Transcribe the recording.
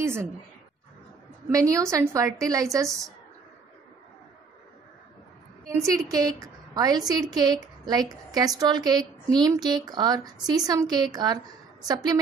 Season. Manures and fertilizers, seed cake, oil seed cake like castor cake, neem cake or sesame cake are supplementary.